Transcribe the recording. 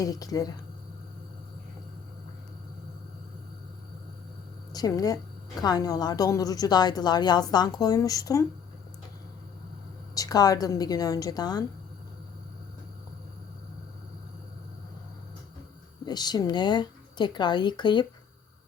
Erikleri. Şimdi kaynıyorlar. Dondurucudaydılar. Yazdan koymuştum. Çıkardım bir gün önceden. Ve şimdi tekrar yıkayıp.